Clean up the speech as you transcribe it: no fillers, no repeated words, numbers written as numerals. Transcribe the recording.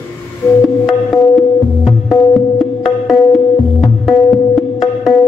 (no speech)